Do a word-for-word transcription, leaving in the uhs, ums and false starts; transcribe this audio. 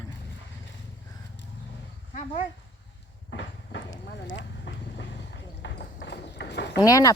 ห้ามเฮ้ย แกงมาแล้วแหละ ตรงนี้น่ะ.